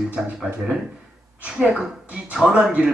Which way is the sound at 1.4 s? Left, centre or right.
Centre.